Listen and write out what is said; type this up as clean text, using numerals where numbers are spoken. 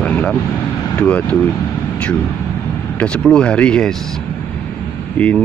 26, 27. Udah 10 hari guys. Ini.